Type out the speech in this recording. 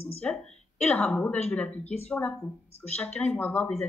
essentielle. Et le rameau, ben, je vais l'appliquer sur la peau, parce que chacun, ils vont avoir des